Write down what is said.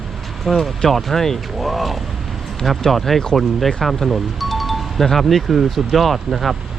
ก็จอดให้ นะครับจอดให้คนได้ข้ามถนน นะครับ นี่คือสุดยอดนะครับ